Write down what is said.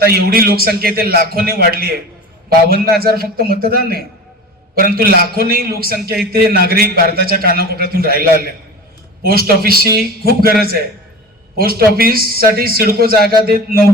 आता एवढी लोकसंख्या इथे लाखोने वाढली आहे. 52,000 फक्त मतदान आहे, परंतु लाखोनी लोकसंख्या इथे नागरिक भारताच्या कानाकोपऱ्यातून राहायला आले. पोस्ट ऑफिसची खूप गरज आहे. पोस्ट ऑफिससाठी सिडको जागा देत नव्हती.